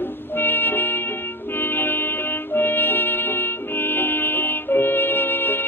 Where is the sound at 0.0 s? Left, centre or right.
Left.